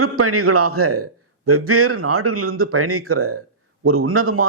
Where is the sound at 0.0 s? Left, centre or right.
Right.